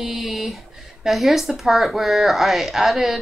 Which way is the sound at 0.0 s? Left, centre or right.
Centre.